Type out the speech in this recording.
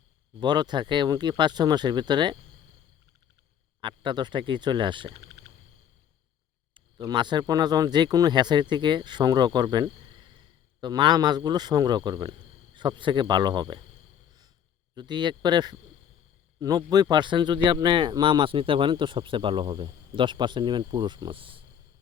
বড় থাকে এবং কি 5-6 মাসের ভিতরে 8টা 10টা কি চলে আসে। তো মাছের পোনা যখন যে কোনো হ্যাচারি থেকে সংগ্রহ করবেন, তো মা মাছগুলো সংগ্রহ করবেন, সবথেকে ভালো হবে। যদি একবারে 90% যদি আপনি মা মাছ নিতে পারেন তো সবচেয়ে ভালো হবে, 10% নেবেন পুরুষ মাছ।